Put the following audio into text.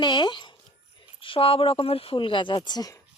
সব রকমের ফুল গাছ আছে।